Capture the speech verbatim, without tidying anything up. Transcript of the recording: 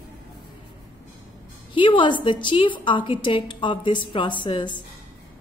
He was the chief architect of this process.